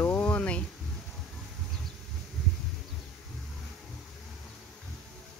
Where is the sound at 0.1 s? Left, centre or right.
Left.